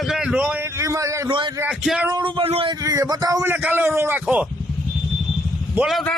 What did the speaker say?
નો એન્ટ્રીમાં no entry, આખી road ઉપર no entry છે. બતાવો મને, કાલે રોડ આખો બોલો.